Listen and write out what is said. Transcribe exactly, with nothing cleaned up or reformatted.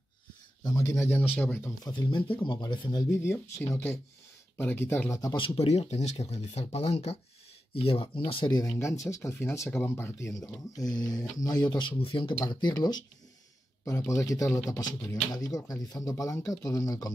La máquina ya no se abre tan fácilmente como aparece en el vídeo, sino que para quitar la tapa superior tenéis que realizar palanca y lleva una serie de enganches que al final se acaban partiendo. Eh, no hay otra solución que partirlos para poder quitar la tapa superior. Ya digo, realizando palanca todo en el control.